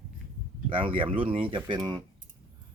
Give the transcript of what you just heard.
รางเหลี่ยมรุ่นนี้จะเป็น